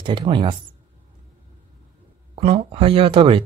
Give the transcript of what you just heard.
したいと思います。この Fire Tablet